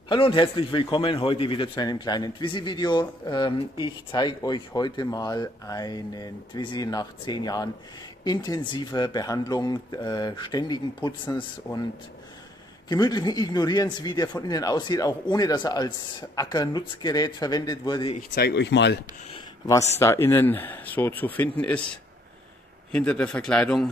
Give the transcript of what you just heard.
Hallo und herzlich willkommen heute wieder zu einem kleinen Twizy-Video. Ich zeige euch heute mal einen Twizy nach 10 Jahren intensiver Behandlung, ständigen Putzens und gemütlichen Ignorierens, wie der von innen aussieht, auch ohne dass er als Ackernutzgerät verwendet wurde. Ich zeige euch mal, was da innen so zu finden ist hinter der Verkleidung.